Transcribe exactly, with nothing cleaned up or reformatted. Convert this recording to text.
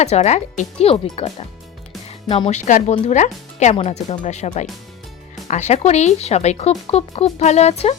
চড়ার একটি অভিজ্ঞতা। নমস্কার বন্ধুরা, কেমন আছো তোমরা সবাই? আশা করি সবাই খুব খুব খুব ভালো আছো।